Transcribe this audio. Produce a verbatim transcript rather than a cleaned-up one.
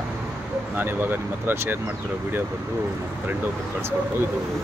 ನಾನಿವಾಗ ನಿಮ್ಮ ಹತ್ರ ಶೇರ್ ಮಾಡ್ತಿರೋ ವಿಡಿಯೋ ಬಂದು ನನ್ನ ಫ್ರೆಂಡ್ ಒಬ್ಬರು ಕಳಿಸ್ಕೊಟ್ರು. ಇದು.